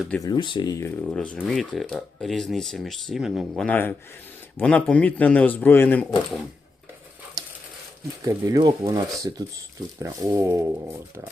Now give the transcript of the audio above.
Дивлюся і, розумієте, різниця між цими, ну, вона помітна неозброєним оком. Кабельок, вона все тут прям. О, так.